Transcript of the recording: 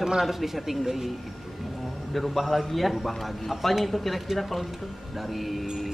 Cuman harus disetting deui gitu. Oh, dirubah lagi ya? Dirubah lagi. Apanya itu kira-kira kalau gitu? Dari